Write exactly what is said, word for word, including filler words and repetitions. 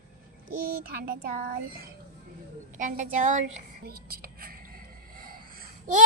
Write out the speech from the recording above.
কি ঠান্ডা জল, ঠান্ডা জল। এ।